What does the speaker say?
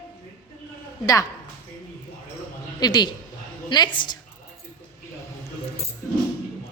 దా ఇటీ. నెక్స్ట్.